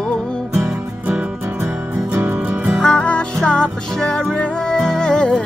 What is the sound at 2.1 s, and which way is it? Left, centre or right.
Music, right.